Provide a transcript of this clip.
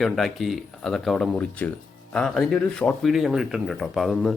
ഉണ്ടാക്കി അതൊക്കെ അവിടെ മുറിച്ച് അതിന്റെ ഒരു ഷോർട്ട് വീഡിയോ ഞങ്ങൾ ഇട്ടിട്ടുണ്ട് കേട്ടോ. അപ്പോൾ അതൊന്ന്.